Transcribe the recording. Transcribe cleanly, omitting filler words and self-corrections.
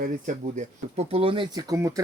Це буде. По полуниці кому треба.